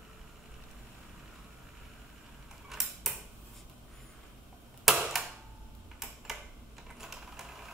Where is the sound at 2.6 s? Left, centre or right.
Centre.